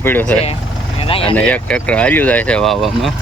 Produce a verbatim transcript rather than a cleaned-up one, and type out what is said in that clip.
પડ્યો છે અને એક ટ્રેક્ટર હાલ્યું જાય છે વાવવામાં.